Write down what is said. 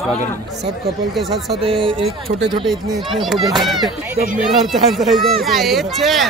सब कपल के साथ साथ एक छोटे छोटे इतने इतने हो गए, तब मेरा चांस आएगा।